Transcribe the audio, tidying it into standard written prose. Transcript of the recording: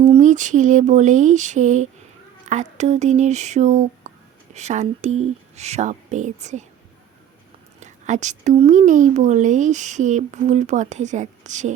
তুমি ছিলে বলেই সে এতদিনের সুখ শান্তি সব পেয়েছে। আজ তুমি নেই বলেই সে ভুল পথে যাচ্ছে।